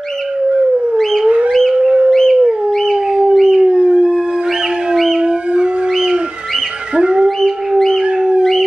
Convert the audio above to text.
(no speech)